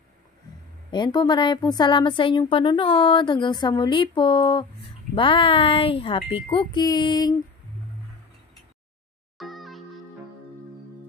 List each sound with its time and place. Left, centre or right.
0.9 s speech: centre
9.4 s music: centre